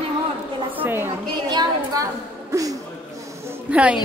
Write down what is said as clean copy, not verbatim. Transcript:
Mejor que la Sí. Ay.